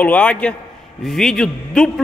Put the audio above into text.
Águia, vídeo duplo.